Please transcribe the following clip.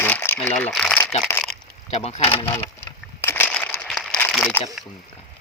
ไม่ร้อนหรอก จับบางข้างไม่ร้อนหรอก ไม่ได้จับตรงกลาง